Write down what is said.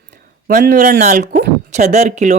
104 ಚದರ್.